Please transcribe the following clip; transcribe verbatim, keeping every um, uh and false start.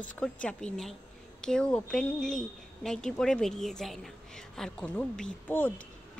চাপই নেয়, কেউ openly nightie পরে বেরিয়ে যায় না। আর কোনো বিপদ।